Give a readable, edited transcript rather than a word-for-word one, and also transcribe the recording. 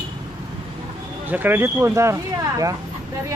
Bisa kredit Bu ntar. Iya. Ya. Dari.